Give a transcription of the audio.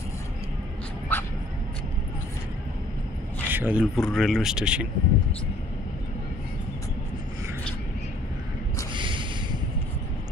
Sadulpur railway station.